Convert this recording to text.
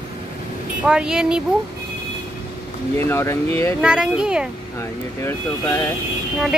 और ये नींबू? ये नारंगी है। नारंगी है? हाँ, ये 150 का है। हाँ,